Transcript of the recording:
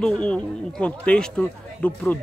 O contexto do produto.